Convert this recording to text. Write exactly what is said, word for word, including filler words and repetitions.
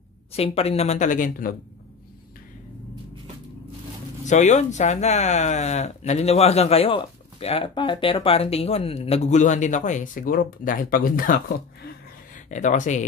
Same pa rin naman talaga yung tunog. So yun, sana nalinawagan kayo. Pero parang tingin ko, naguguluhan din ako eh. Siguro dahil pagod na ako. Ito kasi,